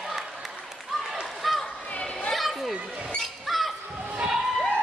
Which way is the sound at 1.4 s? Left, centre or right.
Centre.